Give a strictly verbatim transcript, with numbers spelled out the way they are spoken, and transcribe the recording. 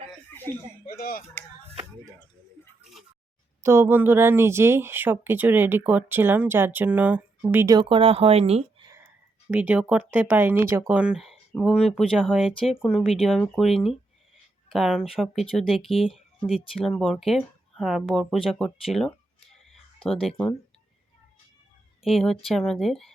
তো বন্ধুরা, নিজেই সব কিছু রেডি করছিলাম, যার জন্য ভিডিও করা হয়নি, ভিডিও করতে পারিনি। যখন ভূমি পূজা হয়েছে কোনো ভিডিও আমি করিনি, কারণ সব কিছু দেখিয়ে দিচ্ছিলাম বরকে, আর বর পূজা করছিল। তো দেখুন, এই হচ্ছে আমাদের।